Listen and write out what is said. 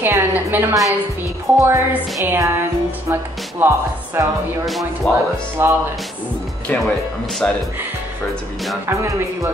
Can minimize the pores and look flawless. So you're going to look flawless. Ooh, can't wait. I'm excited for it to be done. I'm gonna make you look